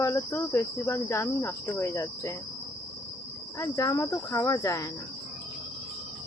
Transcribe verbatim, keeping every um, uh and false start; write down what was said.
বলতো, বেশিরভাগ জামই নষ্ট হয়ে যাচ্ছে, আর জামা তো খাওয়া যায় না।